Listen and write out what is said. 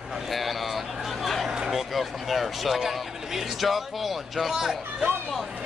And we'll go from there. So, John Poland, John Poland.